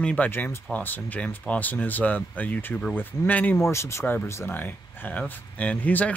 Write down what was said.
Me by James Pawson. James Pawson is a YouTuber with many more subscribers than I have, and he's